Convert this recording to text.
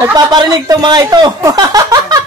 Nagpaparinig tong mga ito.